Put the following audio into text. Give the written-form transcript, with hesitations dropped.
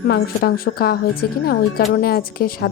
মাংস টাংস খাওয়া হয়েছে কি না, ওই কারণে আজকে।